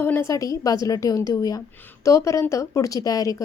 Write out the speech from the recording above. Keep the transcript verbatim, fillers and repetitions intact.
होण्यासाठी बाजूला ठेवून देऊया. तोपर्यंत पुढची तयारी.